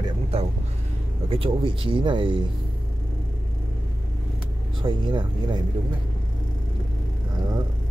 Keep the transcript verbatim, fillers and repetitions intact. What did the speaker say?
Rịa Vũng Tàu. Ở cái chỗ vị trí này xoay như thế nào, như thế này mới đúng này. Đó.